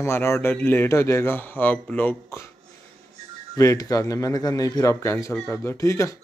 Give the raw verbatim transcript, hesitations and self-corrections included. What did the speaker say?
हमारा order late हो जाएगा, आप लोग वेट कर लें। मैंने कहा नहीं, फिर आप कैंसिल कर दो, ठीक है।